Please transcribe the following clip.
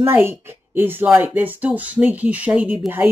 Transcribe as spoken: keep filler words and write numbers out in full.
Snake is like there's still sneaky, shady behavior.